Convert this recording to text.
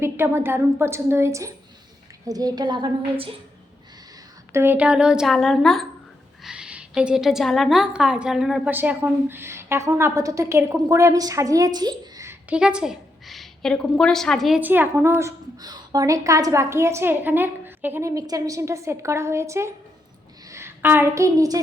পিঠটা আমার দারুণ পছন্দ হয়েছে। এই যে এটা লাগানো হয়েছে। তো এটা হলো জানালা, এই যে এটা জানালা। আর জানালার পাশে এখন এখন আপাতত কীরকম করে আমি সাজিয়েছি, ঠিক আছে, এরকম করে সাজিয়েছি। এখনও অনেক কাজ বাকি আছে। এখানে এখানে মিক্সচার মেশিনটা সেট করা হয়েছে। আর কি নিচে।